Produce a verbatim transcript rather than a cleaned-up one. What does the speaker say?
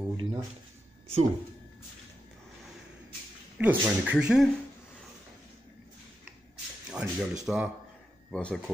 Die Nacht. So. Das ist meine Küche. Eigentlich alles da. Wasser.